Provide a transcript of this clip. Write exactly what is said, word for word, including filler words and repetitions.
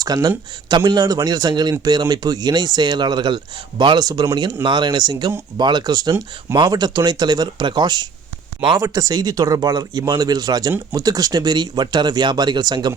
கண்ணன், தமிழ்நாடு வணிகர் சங்கங்களின் பேரமைப்பு இணை செயலாளர்கள் பாலசுப்ரமணியன், நாராயணசிங்கம், பாலகிருஷ்ணன், மாவட்ட துணைத் தலைவர் பிரகாஷ், மாவட்ட செய்தி தொடர்பாளர் இமானுவேல் ராஜன், முத்துகிருஷ்ணபேரி வட்டார வியாபாரிகள் சங்கம்.